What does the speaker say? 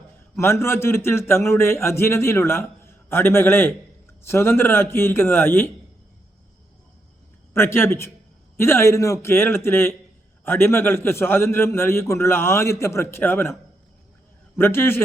Munro തുരുത്തിൽ തങ്ങളുടെ അധീനതയിലുള്ള അടിമകളെ സ്വതന്ത്രരാക്കിയിരിക്കുന്നതായി പ്രഖ്യാപിച്ചു. ഇതായിരുന്നു കേരളത്തിലെ അടിമകൾക്ക് സ്വാതന്ത്ര്യം നൽകിക്കൊണ്ടുള്ള ആദ്യത്തെ പ്രഖ്യാപനം. ബ്രിട്ടീഷ്.